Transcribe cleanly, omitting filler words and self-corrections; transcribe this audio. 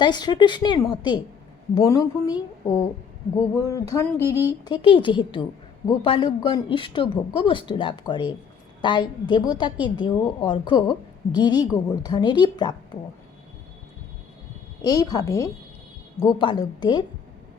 তাই শ্রীকৃষ্ণের মতে বনভূমি ও গোবর্ধনগিরি থেকেই যেহেতু গোপালকগণ ইষ্ট ভোগ্যবস্তু লাভ করে, তাই দেবতাকে দেয় অর্ঘ্য গিরি গোবর্ধনেরই প্রাপ্য। এইভাবে গোপালকদের।